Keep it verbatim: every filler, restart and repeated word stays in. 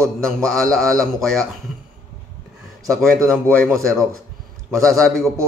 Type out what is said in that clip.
Ng maalaala mo kaya sa kwento ng buhay mo, Sir Rox. Masasabi ko po.